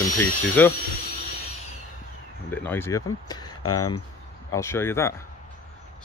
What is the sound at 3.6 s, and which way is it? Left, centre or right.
Speech, left.